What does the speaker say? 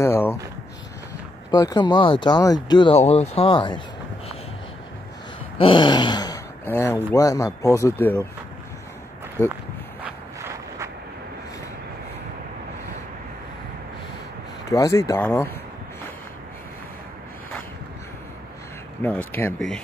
But come on, Donald do that all the time. And what am I supposed to do? Do I see Donald? No, it can't be.